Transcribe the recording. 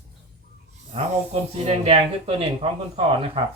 เอาวงกลมสีแดงๆคือตัวเด่นของคุณพ่อนะครับ